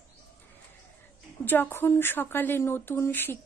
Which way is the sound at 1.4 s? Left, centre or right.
Left.